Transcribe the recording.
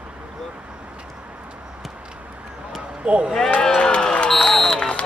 Oh.